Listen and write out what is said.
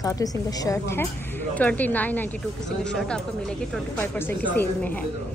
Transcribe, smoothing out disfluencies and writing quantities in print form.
साथ ही single shirt है, 29.92 की सिंगल शर्ट आपको मिलेगी, 25% की सेल में है।